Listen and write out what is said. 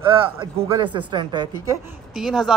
Google assistant है, ठीक है। 3000।